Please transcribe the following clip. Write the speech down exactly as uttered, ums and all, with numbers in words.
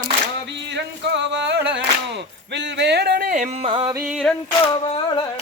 மாவீரன் கோவலனோ, வில்வேடனே மாவீரன் கோவலனோ.